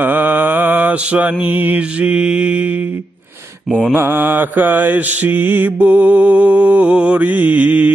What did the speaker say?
βασανίζει, μονάχα εσύ μπορείς.